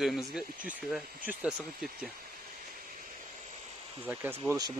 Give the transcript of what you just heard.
Joyimizga 300 ta sig'ib ketgan. Zakaz bo'lishi.